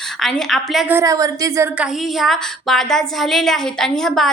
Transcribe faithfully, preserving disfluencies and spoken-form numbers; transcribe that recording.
आणि आपल्या घरावरती जर काही ह्या बाधा झालेल्या आहेत आणि ह्या बाधा.